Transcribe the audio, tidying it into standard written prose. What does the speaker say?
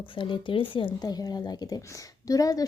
ಬಾಕ್ಸಲ್ಲಿ ತಿಳಿಸಿ ಅಂತ ಹೇಳಲಾಗಿದೆ. ದುರದೃಷ್ಟ.